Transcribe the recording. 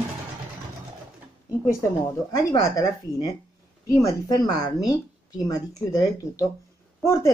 In questo modo, arrivata alla fine, prima di fermarmi, prima di chiudere il tutto, porterò.